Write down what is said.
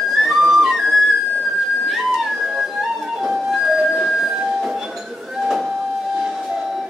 (no speech)